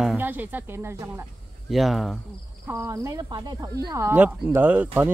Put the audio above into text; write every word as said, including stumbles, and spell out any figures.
Nhớ sẽ cho cái nó rong lại. Yeah. Thọ mấy nó bảo đây thọ ý họ. Nhấp đỡ có.